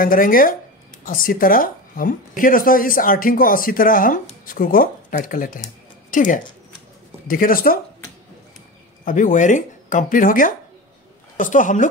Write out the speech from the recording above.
करेंगे अच्छी तरह हम। देखिए दोस्तों, इस अर्थिंग को अच्छी तरह हम स्क्रू को टाइट कर लेते हैं, ठीक है। देखिए दोस्तों, अभी वायरिंग कंप्लीट हो गया। दोस्तों हम लोग।